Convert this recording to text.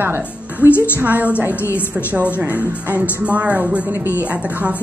About it. We do child IDs for children, and tomorrow we're going to be at the Coffee.